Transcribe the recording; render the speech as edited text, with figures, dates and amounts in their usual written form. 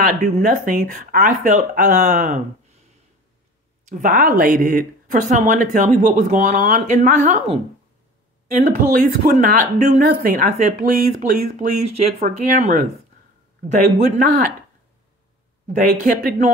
Not do nothing. I felt violated for someone to tell me what was going on in my home. And the police would not do nothing. I said, please, please, please check for cameras. They would not. They kept ignoring.